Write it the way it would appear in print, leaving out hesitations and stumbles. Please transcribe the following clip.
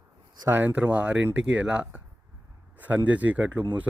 సాయంత్రం 6ంటికి ఎలా సంధ్య చీకట్లు.